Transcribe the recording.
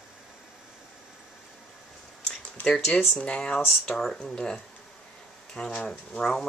They're just now starting to kind of roam